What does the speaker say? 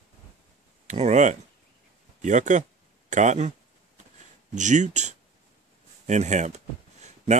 All right. Yucca, cotton, jute, and hemp. Now,